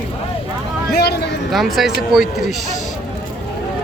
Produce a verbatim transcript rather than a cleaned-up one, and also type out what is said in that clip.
দাম চাইছে পঁয়ত্রিশ।